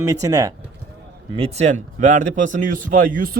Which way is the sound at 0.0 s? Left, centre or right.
Centre.